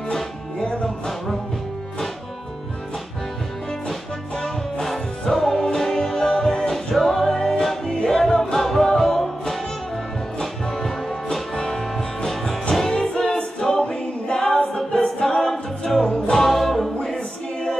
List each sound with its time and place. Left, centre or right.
0.1 s music: centre
5.2 s music: centre
6.7 s music: centre
10.4 s music: centre
13.1 s a capella: left
15.2 s a capella: centre
16.0 s music: left
16.3 s music: centre